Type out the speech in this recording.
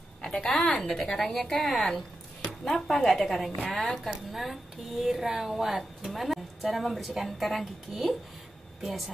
Ada kan? Ada karangnya kan? Kenapa nggak ada karangnya? Karena dirawat. Gimana cara membersihkan karang gigi? Biasanya.